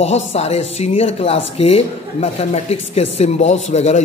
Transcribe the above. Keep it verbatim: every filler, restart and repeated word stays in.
बहुत सारे senior class के मैथमेटिक्स के सिंबल्स वगैरह।